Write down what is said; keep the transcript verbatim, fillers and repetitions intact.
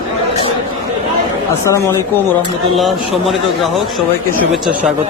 আসসালামু আলাইকুম রহমতুল্লাহ। সম্মানিত গ্রাহক, সবাইকে শুভেচ্ছা স্বাগত।